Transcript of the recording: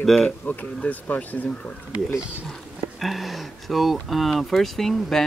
Okay, this part is important, yes. Please. So, first thing,